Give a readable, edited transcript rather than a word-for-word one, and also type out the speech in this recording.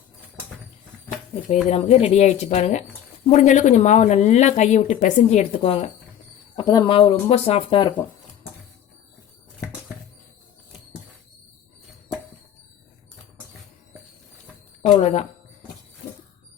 இப்போ இது நமக்கு ரெடி ஆகிடுச்சு பாருங்கள். முடிஞ்ச அளவுக்கு கொஞ்சம் மாவு நல்லா கையை விட்டு பிசைஞ்சு எடுத்துக்கோங்க. அப்போ தான் மாவு ரொம்ப சாஃப்டாக இருக்கும். அவ்வளோதான்.